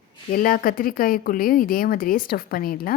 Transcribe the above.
எல்லா கத்திரிக்காய்க்குள்ளேயும் இதே மாதிரியே ஸ்டஃப் பண்ணிடலாம்.